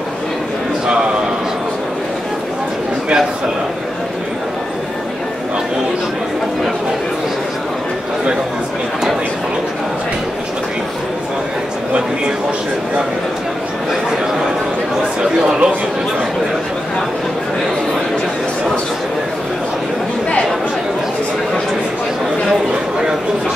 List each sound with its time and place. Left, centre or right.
15.4 s chatter: centre